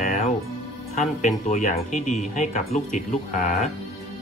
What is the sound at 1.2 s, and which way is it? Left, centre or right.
Speech, centre.